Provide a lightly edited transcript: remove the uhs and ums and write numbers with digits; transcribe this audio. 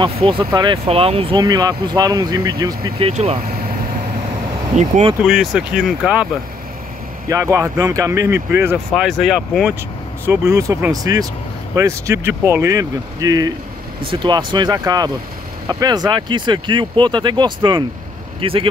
Uma força-tarefa lá, uns homens lá com os varãozinhos medindo os piquetes lá. Enquanto isso aqui não acaba, e aguardamos que a mesma empresa faz aí a ponte sobre o Rio São Francisco, para esse tipo de polêmica, de situações acaba. Apesar que isso aqui o povo tá até gostando, que isso aqui.